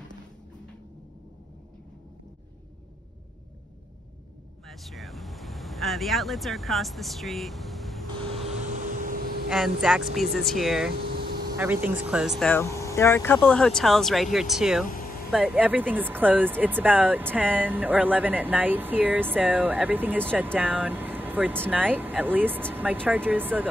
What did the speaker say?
Mushroom. The outlets are across the street, and Zaxby's is here. Everything's closed though. There are a couple of hotels right here too, but everything is closed. It's about 10 or 11 at night here, so everything is shut down for tonight. At least my charger is still